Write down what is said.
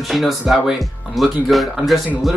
Chinos, so that way I'm looking good. I'm dressing a little